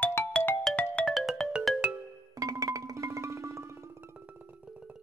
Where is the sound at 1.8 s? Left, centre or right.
Right.